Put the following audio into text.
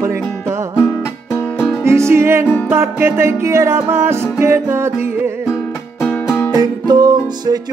Prenda y sienta que te quiera más que nadie, entonces yo.